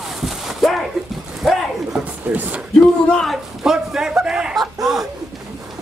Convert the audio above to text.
Hey! Hey! You do not touch that bag!